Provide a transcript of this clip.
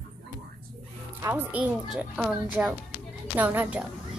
I was eating Joe. No, not Joe.